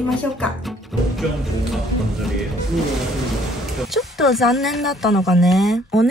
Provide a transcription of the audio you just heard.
ましょうか。ちょっと残念だったのがね、お